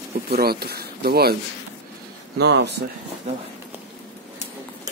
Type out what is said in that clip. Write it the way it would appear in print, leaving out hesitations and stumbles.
Оператор. Давай вже. На, все. Давай.